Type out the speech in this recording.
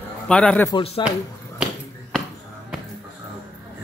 Para reforzar.